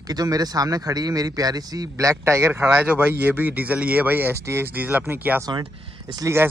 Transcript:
कि जो मेरे सामने खड़ी है मेरी प्यारी सी ब्लैक टाइगर खड़ा है जो भाई, ये भी डीजल ही है भाई, STX diesel अपनी किया सोनेट। इसलिए गाइस।